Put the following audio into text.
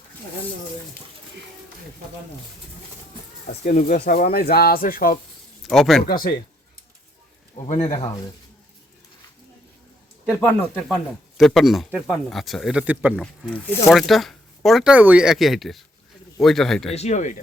আজকে নুকা সাবানায় যা আছে সব ওপেন। কাছে ওপেনে দেখা হবে। 53, 53। 53। 53। আচ্ছা, এটা 53। পরেরটা ওই একই হাইটের, ওইটার হাইটের। বেশি হবে এটা।